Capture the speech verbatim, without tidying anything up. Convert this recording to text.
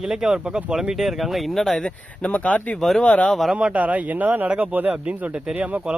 இலக்கியா ஒரு பக்கம் புலம்பிட்டே இருக்காங்க. என்னடா இது, நம்ம கார்த்தி வருவாரா வரமாட்டாரா, என்னதான் நடக்க போகுது அப்படின்னு சொல்லிட்டு தெரியாம.